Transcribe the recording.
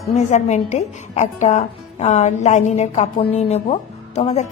মেজারমেন্টে একটা লাইনিংয়ের কাপড় নিয়ে নেব। তোমাদের।